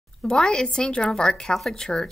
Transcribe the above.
Why is St. Joan of Arc Catholic Church